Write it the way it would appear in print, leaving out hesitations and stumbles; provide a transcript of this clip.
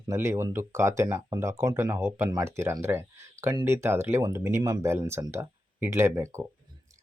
ನಲ್ಲಿ ಒಂದು ಖಾತೆನ, ಒಂದು ಅಕೌಂಟನ್ನು ಓಪನ್ ಮಾಡ್ತೀರಾ ಅಂದರೆ ಖಂಡಿತ ಅದರಲ್ಲಿ ಒಂದು ಮಿನಿಮಮ್ ಬ್ಯಾಲೆನ್ಸ್ ಅಂತ ಇಡಲೇಬೇಕು.